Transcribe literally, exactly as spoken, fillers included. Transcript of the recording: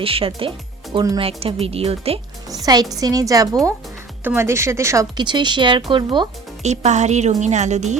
সাথে অন্য একটা ভিডিওতে। সাইট সিনে যাব, তোমাদের সাথে সব কিছুই শেয়ার করব। এই পাহাড়ি রঙিন আলো দিয়ে।